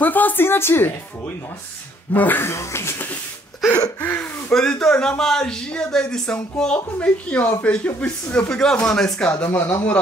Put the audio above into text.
Foi facinho, né, Ti? É, foi, nossa. Mano. Ô, editor, na magia da edição, coloca o making of aí que eu fui gravando a escada, mano, na moral.